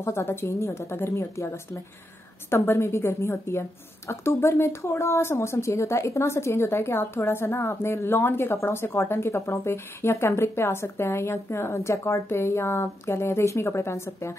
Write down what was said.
बहुत ज़्यादा चेंज नहीं हो जाता, गर्मी होती है अगस्त में। सितंबर में भी गर्मी होती है। अक्टूबर में थोड़ा सा मौसम चेंज होता है, इतना सा चेंज होता है कि आप थोड़ा सा ना अपने लॉन के कपड़ों से कॉटन के कपड़ों पे या कैम्ब्रिक पे आ सकते हैं, या जैकॉर्ड पे, या कह लें रेशमी कपड़े पहन सकते हैं।